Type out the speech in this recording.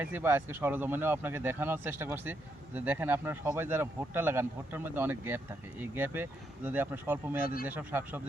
বা আজকে সরজমিনেও আপনাকে দেখানোর চেষ্টা করছি যে দেখেন আপনারা সবাই যারা ভুট্টা লাগান, ভুট্টার মধ্যে অনেক গ্যাপ থাকে। এই গ্যাপে যদি আপনার স্বল্প মেয়াদি যেসব শাকসবজি।